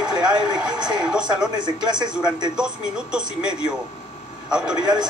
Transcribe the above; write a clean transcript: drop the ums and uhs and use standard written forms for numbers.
Rifle AR-15 en dos salones de clases durante 2 minutos y medio. Autoridades.